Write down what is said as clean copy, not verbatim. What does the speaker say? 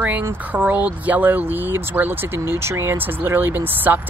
Curled yellow leaves where it looks like the nutrients has literally been sucked